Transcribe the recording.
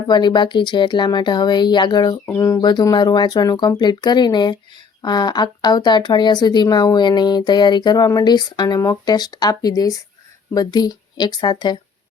આપવાની બાકી છે, એટલા માટે હવે એ આગળ હું બધું મારું વાંચવાનું કમ્પ્લીટ કરીને આવતા અઠવાડિયા સુધીમાં હું એની તૈયારી કરવા માંડીશ અને મોક ટેસ્ટ આપી દઈશ બધી એકસાથે.